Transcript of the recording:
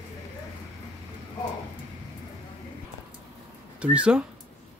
T'as vu ça?